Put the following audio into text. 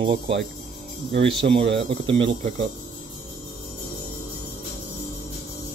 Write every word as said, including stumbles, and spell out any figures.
Look like. Very similar to that. Look at the middle pickup.